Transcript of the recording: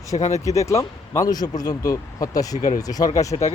সেখানে কি দেখলাম, মানুষও পর্যন্ত হত্যার শিকার হয়েছে। সরকার সেটাকে